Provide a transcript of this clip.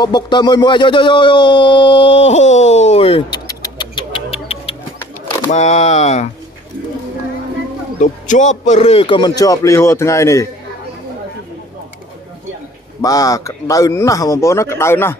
បុកទៅមួយមួយ យោយោយោយោ បាទ ទប់ជាប់ឬក៏មិនជាប់លីហួរថ្ងៃនេះ? បាទ ក្តៅណាស់បងប្អូនណា ក្តៅណាស់។